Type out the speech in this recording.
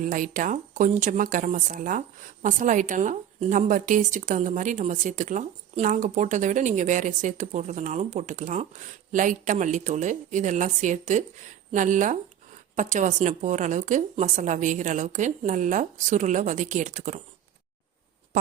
லைட்டாக கொஞ்சமாக கரம் மசாலா, மசாலா ஐட்டம்லாம் நம்ம டேஸ்ட்டுக்கு தகுந்த மாதிரி நம்ம சேர்த்துக்கலாம். நாங்கள் போட்டதை விட நீங்கள் வேறு சேர்த்து போடுறதுனாலும் போட்டுக்கலாம். லைட்டாக மல்லித்தூள் இதெல்லாம் சேர்த்து நல்லா பச்சை வாசனை போகிற அளவுக்கு மசாலா வேகிற அளவுக்கு நல்லா சுருளை வதக்கி எடுத்துக்கிறோம்.